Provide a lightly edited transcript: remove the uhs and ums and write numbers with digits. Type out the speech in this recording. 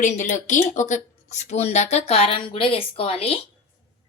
ఇందులోకి ఒక స్పూన్ దాకా కారాన్ని కూడా వేసుకోవాలి.